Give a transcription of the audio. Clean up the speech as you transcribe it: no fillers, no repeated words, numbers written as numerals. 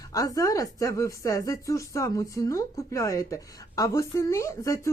А зараз це ви все за цю ж саму ціну купляєте, а восени за цю.